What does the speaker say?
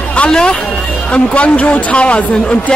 Alle am Guangzhou Tower sind und der